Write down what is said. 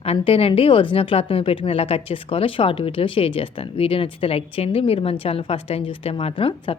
అంతేనండి, original cloth మీద పెట్టుకుని ఎలా కట్ చేసుకోవాలో షార్ట్ వీడియోలో షేర్ చేస్తాను. వీడియో నచ్చితే లైక్ చేయండి. మీరు మన channel first time చూస్తే మాత్రం.